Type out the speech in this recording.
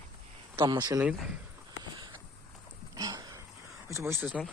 Там машина йде. Ось бачите знак.